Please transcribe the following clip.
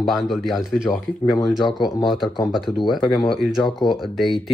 Un bundle di altri giochi. Abbiamo il gioco Mortal Kombat 2, poi abbiamo il gioco dei